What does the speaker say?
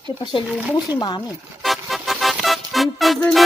May pasalubong si Mami. May pasalubong.